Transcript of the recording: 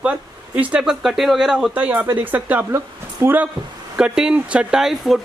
पर इस टाइप का कटिंग वगैरह होता है, यहाँ पे देख सकते हैं आप लोग, पूरा कटिंग छटाई।